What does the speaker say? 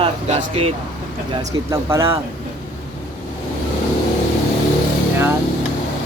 Gasket. Gasket lang pala. Yan.